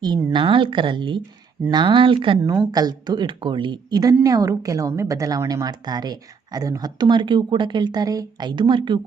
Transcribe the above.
ಈ ನಾಲ್ಕರಲ್ಲಿ ನಾಲ್ಕನ್ನು ಕಲಿತು ಇಟ್ಕೊಳ್ಳಿ. ಇದನ್ನೇ ಅವರು ಕೆಲವೊಮ್ಮೆ ಬದಲಾವಣೆ ಮಾಡ್ತಾರೆ. ಅದನ್ನು 10 ಮಾರ್ಕಿಗೂ ಕೂಡ ಕೇಳ್ತಾರೆ, 5 ಮಾರ್ಕಿಗೂ.